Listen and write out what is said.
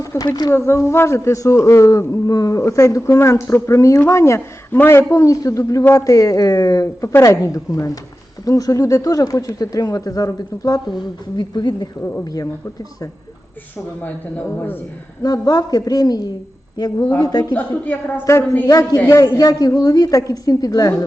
Просто хотіла зауважити, що оцей документ про преміювання має повністю дублювати попередній документ. Тому що люди теж хочуть отримувати заробітну плату у відповідних об'ємах. От і все. Що ви маєте на увазі? Надбавки, премії, як голові, так і всім. А тут якраз Так, про них йдеться. як і голові, так і всім підлеглим.